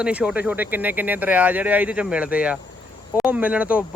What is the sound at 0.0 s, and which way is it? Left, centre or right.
Speech, centre.